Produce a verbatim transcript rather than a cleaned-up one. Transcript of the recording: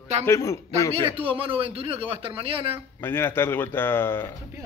Tam- Estoy muy, muy también estuvo Manu Venturino, que va a estar mañana. Mañana estar de vuelta.